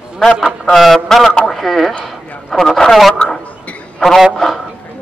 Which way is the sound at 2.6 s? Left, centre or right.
Centre.